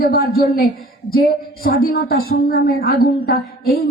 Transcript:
দেবার জন্যে যে স্বাধীনতা সংগ্রামের আগুনটা এই।